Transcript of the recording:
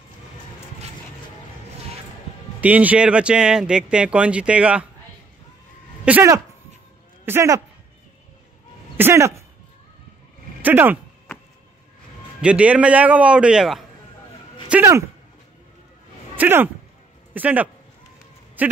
3 शेर बचे हैं, देखते हैं कौन जीतेगा। Stand up, stand up, stand up, sit down. जो देर में जाएगा वो आउट हो जाएगा। Sit down, sit down, stand up.